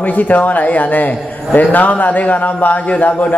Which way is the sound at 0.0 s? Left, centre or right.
Left.